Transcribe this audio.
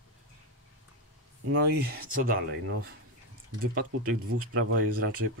No i co dalej? No, w wypadku tych dwóch sprawa jest raczej